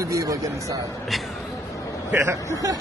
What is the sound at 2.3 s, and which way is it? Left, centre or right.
Speech, right.